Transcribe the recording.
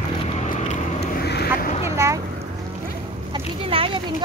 อาทิตย์ที่แล้วยายพินก็